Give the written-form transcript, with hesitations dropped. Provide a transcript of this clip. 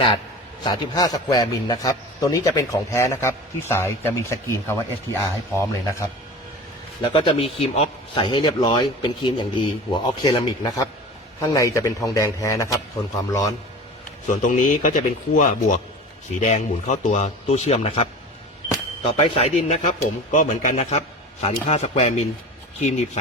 นาด 35 square มิลนะครับ ตัวนี้จะเป็นของแท้นะครับ ที่สายจะมีสกรีนคำว่า STR ให้พร้อมเลยนะครับ แล้วก็จะมีคีมออกใส่ให้เรียบร้อย เป็นคีมอย่างดี หัวออกเซรามิกนะครับ ข้างในจะเป็นทองแดงแท้นะครับ ทนความร้อน ส่วนตรงนี้ก็จะเป็นขั้วบวกสีแดงหมุนเข้าตัวตู้เชื่อมนะครับ ต่อไปสายดินนะครับผมก็เหมือนกันนะครับ35 square มิลคีมหนีบ